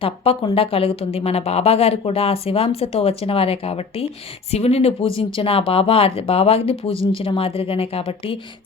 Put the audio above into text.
తప్పకుండా కలుగుతుంది. మన బాబాగారు కూడా ఆ శివాంశతో వచ్చిన వారే కాబట్టి శివునిని పూజించిన బాబాని పూజించిన మాదిరిగానే కాబట్టి.